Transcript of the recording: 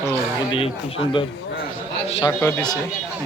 তো এদিকে কি সুন্দর সাঁকো দিছে।